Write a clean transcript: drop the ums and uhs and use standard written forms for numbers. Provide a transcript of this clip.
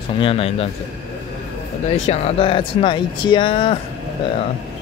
重阳南淡水，我在想啊，大家吃哪一家？对啊。